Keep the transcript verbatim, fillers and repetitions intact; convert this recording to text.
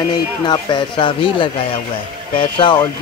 मैंने इतना पैसा भी लगाया हुआ है, पैसा और।